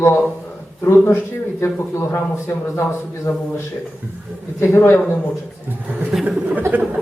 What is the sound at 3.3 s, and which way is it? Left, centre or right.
Speech, left.